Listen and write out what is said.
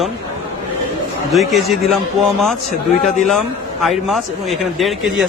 2 KG দিলাম পোয়া মাছ, 2টা দিলাম আইড় মাছ, এবং এখানে 1.5 কেজি।